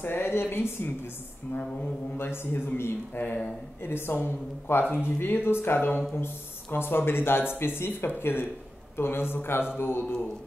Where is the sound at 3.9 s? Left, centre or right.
Left.